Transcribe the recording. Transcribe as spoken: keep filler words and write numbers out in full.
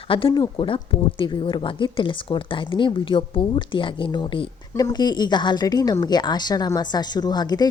ಅದನ್ನು ಕೂಡ ಪೂರ್ತಿ ವಿವರವಾಗಿ ತಿಳಿಸ್ಕೊಡ್ತಾ ಇದ್ದೀನಿ. ವಿಡಿಯೋ ಪೂರ್ತಿಯಾಗಿ ನೋಡಿ. ನಮಗೆ ಈಗ ಆಲ್ರೆಡಿ ನಮಗೆ ಆಷಾಢ ಮಾಸ ಶುರು ಆಗಿದೆ.